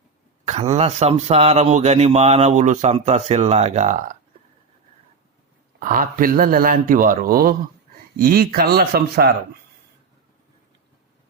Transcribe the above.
కళ్ళ సంసారము గని మానవులు సంతసిల్లాగా. ఆ పిల్లలు ఎలాంటి వారు? ఈ కళ్ళ సంసారం.